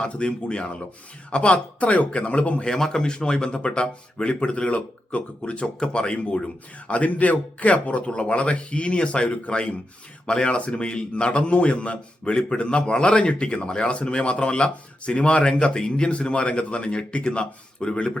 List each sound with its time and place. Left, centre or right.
0.0 s a man's voice: left
2.6 s a man's voice: centre